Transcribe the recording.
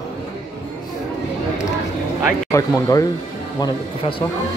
Pokemon Go, one of the professor.